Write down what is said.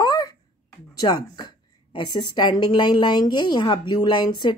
जग। ऐसे standing line लाएंगे, यहाँ ब्लू लाइन से।